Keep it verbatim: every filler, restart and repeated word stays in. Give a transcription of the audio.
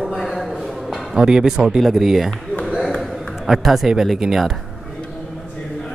और ये भी सॉटी लग रही है, अट्ठा सेब है लेकिन यार।